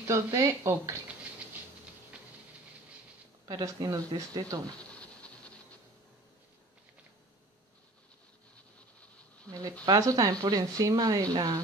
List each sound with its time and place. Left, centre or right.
0.0 s speech: right
3.8 s speech: right
4.9 s a sound: centre
9.5 s speech: right